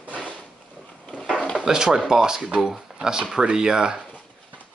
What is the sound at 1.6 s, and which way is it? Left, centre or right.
Speech, centre.